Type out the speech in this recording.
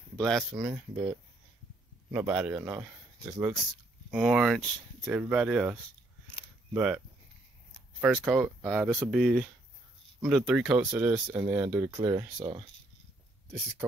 Blasphemy, but nobody will know. Just looks orange to everybody else. But first coat, this will be, I'm gonna do 3 coats of this and then do the clear. So this is coat.